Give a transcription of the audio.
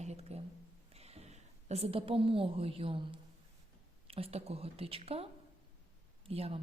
Ягідки. За допомогою ось такого тичка я вам